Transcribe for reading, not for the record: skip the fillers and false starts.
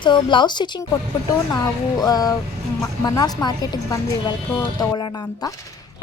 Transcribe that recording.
So blouse stitching ಕೊಟ್ಬಿಟ್ಟು ನಾವು ಮನಾಸ್ ಮಾರ್ಕೆಟಿಗೆ ಬಂದ್ವಿ, ವೆಲ್ಕ್ರೋ ತೊಗೊಳ್ಳೋಣ ಅಂತ.